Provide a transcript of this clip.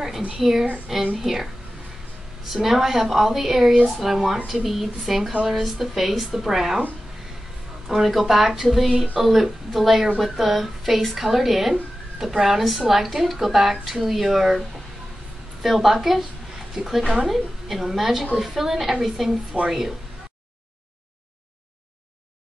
And here and here. So now I have all the areas that I want to be the same color as the face, the brown. I want to go back to the layer with the face colored in. The brown is selected. Go back to your fill bucket. If you click on it, it'll magically fill in everything for you.